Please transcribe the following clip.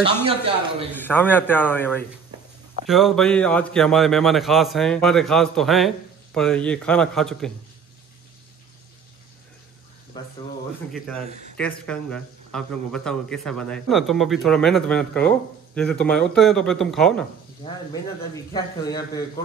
शामियाँ तैयार हो रही हैं। शामियाँ तैयार हो रही है भाई। चलो भाई, आज के हमारे मेहमान खास हैं, हमारे खास तो हैं पर ये खाना खा चुके हैं। बस वो उनकी तरह टेस्ट करूंगा, आप लोगों को बताऊंगा कैसा बना है ना। तुम अभी थोड़ा मेहनत मेहनत करो, जैसे तुम्हारे उतरे हैं तो फिर तुम खाओ ना। यार मेहनत अभी क्या करूँ यहाँ पे।